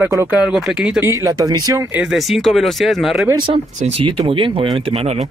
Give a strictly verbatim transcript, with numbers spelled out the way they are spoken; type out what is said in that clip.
Colocar algo pequeñito. Y la transmisión es de cinco velocidades más reversa, sencillito, muy bien, obviamente manual, ¿no?